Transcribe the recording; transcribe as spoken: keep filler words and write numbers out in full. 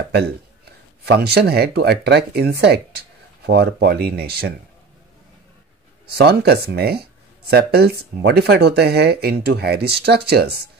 Sepal function है to attract insect for pollination. Sonchus में sepals modified होते हैं into hairy structures.